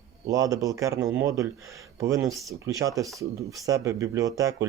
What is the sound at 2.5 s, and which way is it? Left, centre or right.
Speech, centre.